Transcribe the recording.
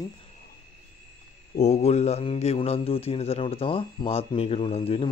ඕගොල්ලන්ගේ උනන්දුව තියෙන තරමට තමයි මාත් මේකට උනන්දු වෙන්නේ.